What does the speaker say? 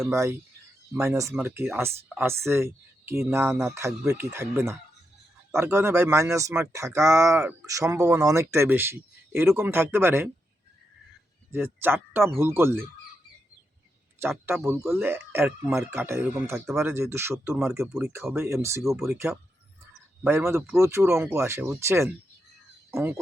ভাই minus mark কি আছে কি না, না থাকবে কি থাকবে না। তার কারণে ভাই মাইনাস মার্ক থাকার সম্ভাবনা অনেকটাই বেশি। এরকম থাকতে পারে যে চারটা ভুল করলে এক মার্ক কাটা, এরকম থাকতে পারে। যেহেতু 70 মার্কের পরীক্ষা হবে, এমসিকিউ পরীক্ষা, বা এর মধ্যে প্রচুর অঙ্ক আসে, বুঝছেন? অঙ্ক।